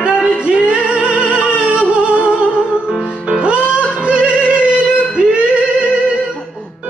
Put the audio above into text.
Дело, как ты любил.